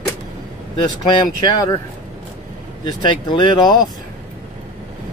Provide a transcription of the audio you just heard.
This clam chowder, just take the lid off.